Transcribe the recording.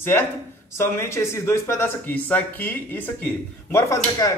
Certo? Somente esses dois pedaços aqui, isso aqui e isso aqui. Bora fazer